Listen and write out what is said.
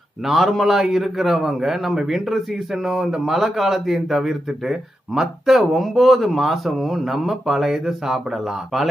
நார்மலா இருக்கிறவங்க நம்ம வின்டர் சீசனும் இந்த மழை காலத்தையும் தவிர்த்துட்டு மற்ற 9 மாசமும் நம்ம பழையதை சாப்பிடலாம்.